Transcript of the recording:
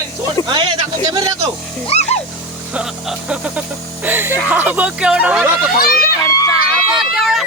हा बघ केवढा खर्च, हा बघ केवढा.